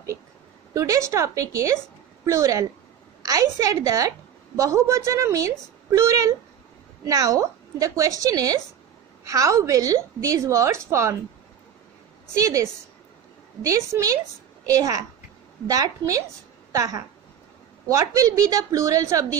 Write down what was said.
Today's topic is plural. I said that Bahuvachana means plural. Now the question is, how will these words form? See this. This means eha. That means taha. What will be the plurals of these?